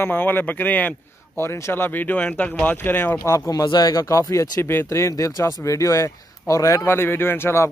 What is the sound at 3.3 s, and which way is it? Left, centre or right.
Speech, left.